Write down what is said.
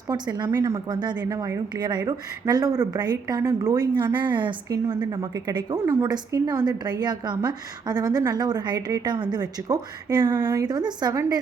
Spots எல்லாமே நமக்கு வந்து அது என்னவாயிரும், கிளியர் ஆயிரும். நல்ல ஒரு பிரைட்டான க்ளோயிங்கான ஸ்கின் வந்து நமக்கு கிடைக்கும். நம்மளோட ஸ்கின்னை வந்து ட்ரை ஆகாமல் அதை வந்து நல்ல ஒரு ஹைட்ரேட்டாக வந்து வச்சுக்கும். இது வந்து 7 டேஸ்.